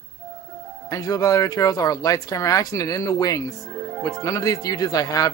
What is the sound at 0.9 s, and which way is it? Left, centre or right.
Speech, left.